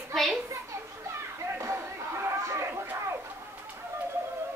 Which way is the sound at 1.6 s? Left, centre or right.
Right.